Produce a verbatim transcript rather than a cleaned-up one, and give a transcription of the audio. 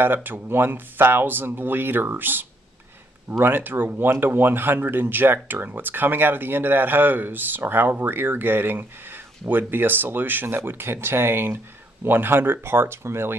Up to one thousand liters, run it through a one to one hundred injector, and what's coming out of the end of that hose, or however we're irrigating, would be a solution that would contain one hundred parts per million.